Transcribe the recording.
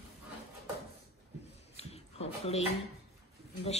Hopefully the